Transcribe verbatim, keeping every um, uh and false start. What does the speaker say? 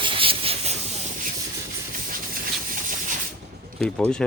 Khi poisa.